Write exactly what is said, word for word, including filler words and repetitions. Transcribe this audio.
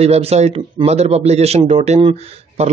Website mother publication dot in पर।